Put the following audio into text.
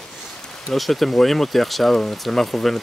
לא שאתם רואים אותי עכשיו, אבל המצלמה מכוונת.